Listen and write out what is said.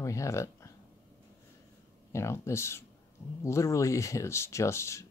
We have it. You know, this literally is just